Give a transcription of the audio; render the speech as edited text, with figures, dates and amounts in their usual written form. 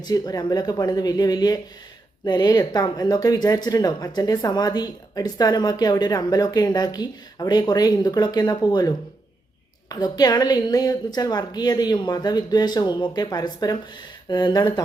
ഒരു അമ്പലമൊക്കെ പണിത് വലിയ വലിയ നിലയിലെത്താം എന്നൊക്കെ വിചാരിച്ചിട്ടുണ്ടാവും. അച്ഛന്റെ സമാധി അടിസ്ഥാനമാക്കി അവിടെ ഒരു അമ്പലമൊക്കെ ഉണ്ടാക്കി അവിടെ കുറേ ഹിന്ദുക്കളൊക്കെ എന്നാൽ പോവുമല്ലോ. അതൊക്കെയാണല്ലോ ഇന്ന് വെച്ചാൽ വർഗീയതയും മതവിദ്വേഷവും ഒക്കെ പരസ്പരം എന്താണ്.